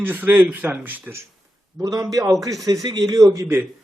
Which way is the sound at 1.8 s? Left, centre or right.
Right.